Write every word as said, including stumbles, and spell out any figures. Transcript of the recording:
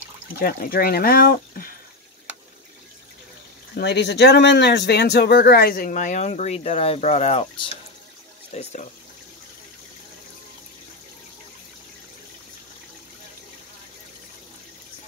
Gently drain him out. And ladies and gentlemen, there's Van Tilburg Rising, my own breed that I brought out. Stay still.